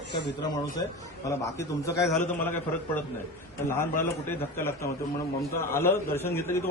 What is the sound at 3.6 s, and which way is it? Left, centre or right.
A man's voice, centre.